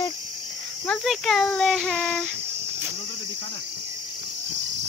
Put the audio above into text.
मजे कर रहे हैं।